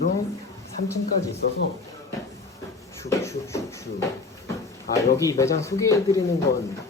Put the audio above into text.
3층까지 있어서 슉슉슉슉. 아, 여기 매장 소개해드리는 건.